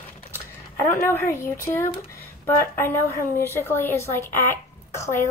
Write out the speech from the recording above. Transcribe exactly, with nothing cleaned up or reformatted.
I don't know her YouTube, but I know her Musical.ly is like at Clay.